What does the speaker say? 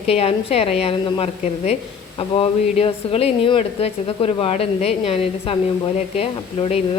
ചെയ്യാനും ഷെയർ ചെയ്യാനൊന്നും മറക്കരുത്. അപ്പോൾ വീഡിയോസുകൾ ഇനിയും എടുത്ത് വെച്ചതൊക്കെ ഒരുപാടുണ്ട്. ഞാനൊരു സമയം പോലെയൊക്കെ അപ്ലോഡ് ചെയ്യുന്നത്.